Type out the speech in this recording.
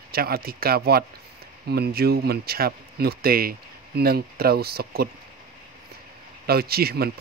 ចៅអធិការវត្តមិនយូរមិនឆាប់នោះទេនឹងត្រូវសុគតដោយជៀសមិន។